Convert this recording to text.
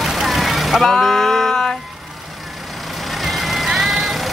拜拜。